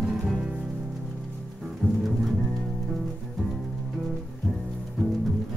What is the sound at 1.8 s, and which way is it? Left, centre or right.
Music, left.